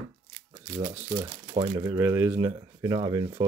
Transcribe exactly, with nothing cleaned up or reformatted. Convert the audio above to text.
because that's the point of it really, isn't it? If you're not having fun.